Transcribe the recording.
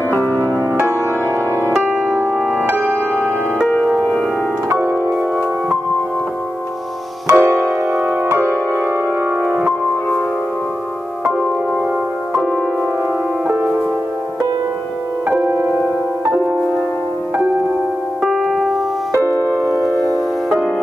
(no speech)